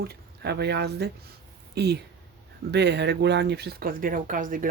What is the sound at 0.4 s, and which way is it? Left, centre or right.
Speech, right.